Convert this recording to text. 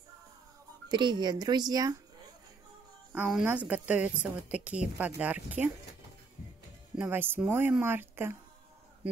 Привет, друзья! А у нас готовятся вот такие подарки на 8 марта.